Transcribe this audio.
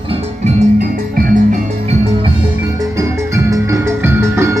(no speech)